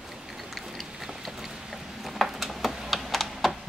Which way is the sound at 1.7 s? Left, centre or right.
Centre.